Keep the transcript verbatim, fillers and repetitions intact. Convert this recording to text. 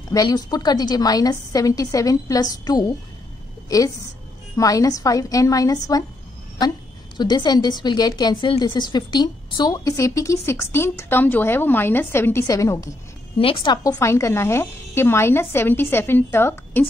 Values put कर दीजिए, minus seventy seven plus two is minus five n minus one one. So this and this will get cancel, this is fifteen. So इस AP की sixteenth term जो है वो minus seventy seven होगी। Next आपको find करना है कि minus seventy seven तक इन।